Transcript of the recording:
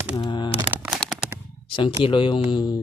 1 kilo yung